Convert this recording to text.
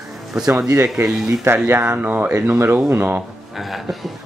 Possiamo dire che l'italiano è il numero uno?